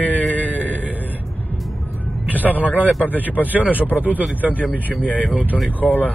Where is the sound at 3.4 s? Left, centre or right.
Right.